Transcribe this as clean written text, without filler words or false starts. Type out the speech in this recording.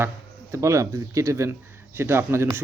রাখতে বলেন, আপনি কেটে দেন, সেটা আপনার জন্য।